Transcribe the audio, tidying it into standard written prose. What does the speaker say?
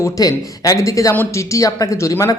ওঠেন, একদিকে যেমন টিটি আপনাকে জরিমানা।